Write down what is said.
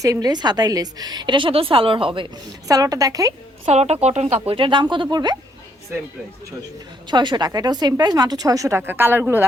Same less, হাতাই less. এটার সাথেও সালোয়ার হবে। সালোয়ারটা দেখাই, সালোয়ারটা কটন কাপড়। এটার দাম কত পড়বে? Same price, 600। 600 টাকা। এটাও সেম প্রাইস, মাত্র 600 টাকা। কালারগুলো।